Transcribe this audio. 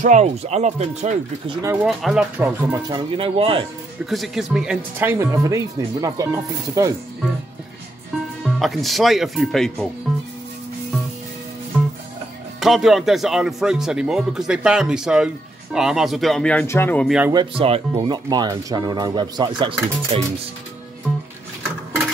Trolls, I love them too, because you know what? I love trolls on my channel. You know why? Because it gives me entertainment of an evening when I've got nothing to do. Yeah. I can slate a few people. Can't do it on Desert Island Fruits anymore because they ban me, so I might as well do it on my own channel, on my own website. Well, not my own channel and own website, it's actually the team's.